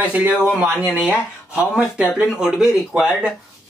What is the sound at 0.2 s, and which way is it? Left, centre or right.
Speech, right.